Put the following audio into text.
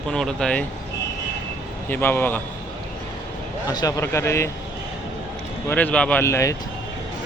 पण ओढत आहे. हे बाबा बघा, अशा प्रकारे बरेच बाबा आलेले आहेत.